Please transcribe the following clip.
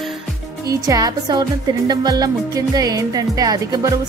ఈ చేప సౌర్ణ తినడం వల్ల ముఖ్యంగా ఏంటంటే అధిక బరువు.